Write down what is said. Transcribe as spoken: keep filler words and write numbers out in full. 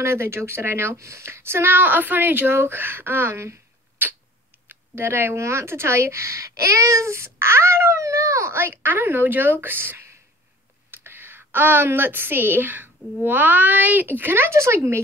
Of the jokes that I know. So now a funny joke um that I want to tell you is, I don't know, like, I don't know jokes. Um, let's see. Why can I just like make